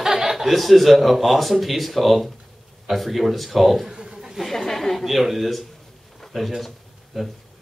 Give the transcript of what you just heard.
This is an awesome piece called, I forget what it's called. Do you know what it is? Any chance? No.